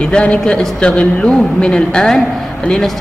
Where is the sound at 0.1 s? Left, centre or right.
Centre.